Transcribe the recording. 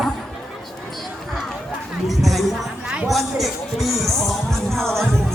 มีใครรู้ไหมวันเด็กปี 2560